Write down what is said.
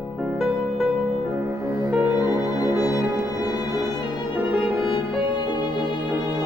(no speech)